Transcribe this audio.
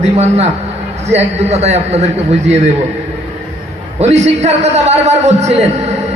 বুদ্ধিমান না যে এক দু কথায় আপনাদেরকে বুঝিয়ে দেব। উনি শিক্ষার কথা বারবার বলছিলেন।